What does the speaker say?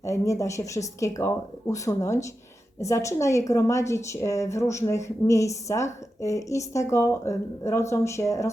Nie da się wszystkiego usunąć. Zaczyna je gromadzić w różnych miejscach i z tego rodzą się.